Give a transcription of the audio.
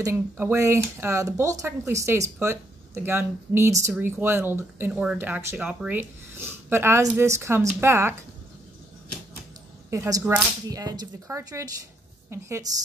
Everything away. The bolt technically stays put. The gun needs to recoil in order to actually operate. But as this comes back, it has grabbed the edge of the cartridge and hits.